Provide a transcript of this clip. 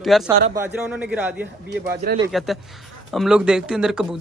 तो यार सारा बाजरा उन्होंने गिरा दिया, अभी ये बाजरा लेके आता है। हम लोग देखते हैं अंदर कबूतर।